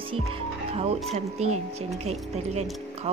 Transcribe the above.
Kaut something kan. Macam ni kait tali kan. Kaut.